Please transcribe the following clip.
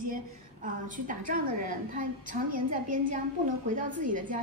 些去打仗的人，他常年在边疆，不能回到自己的家。